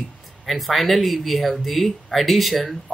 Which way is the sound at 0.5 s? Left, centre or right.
Centre.